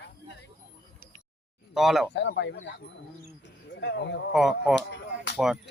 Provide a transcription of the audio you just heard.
ต่อแล้ว พอ